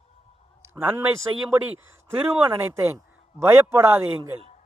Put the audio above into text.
நன்மை செய்யும்படி திரும்ப நினைத்தேன், பயப்படாதேயுங்கள்.